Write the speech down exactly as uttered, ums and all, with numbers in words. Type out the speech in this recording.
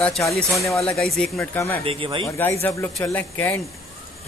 चालीस होने वाला गाइस, एक मिनट कम है। देखिए भाई। और गाइस अब लोग चल रहे हैं कैंट।